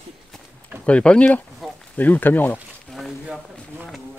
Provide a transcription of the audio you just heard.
Pourquoi il est pas venu là? Il est où le camion là?